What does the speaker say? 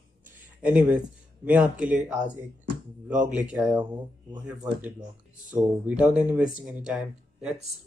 Anyways, मैं आपके लिए आज एक व्लॉग लेके आया हूँ, वो है birthday vlog. So without any wasting any time, let's।